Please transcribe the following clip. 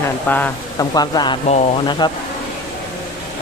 อาหารปลาทำความสะอาดบ่อนะครับ